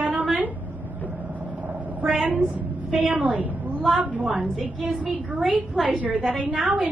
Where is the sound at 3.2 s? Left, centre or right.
Right.